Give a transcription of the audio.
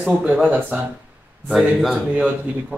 صبح به بعد اصلا ذهن می‌تونه یادگیری کنه.